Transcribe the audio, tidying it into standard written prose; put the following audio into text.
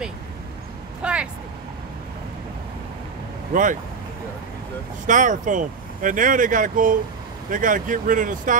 Plastic. Right. Styrofoam. And now they got to go, they got to get rid of the